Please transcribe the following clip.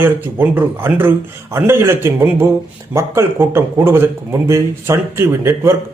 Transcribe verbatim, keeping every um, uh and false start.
ஆயிரத்தி ஒன்று அன்று அன்னை இல்லத்தின் முன்பு மக்கள் கூட்டம் கூடுவதற்கு முன்பே சன் டிவி நெட்வொர்க்.